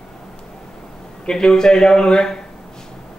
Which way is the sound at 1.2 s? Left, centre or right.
Centre.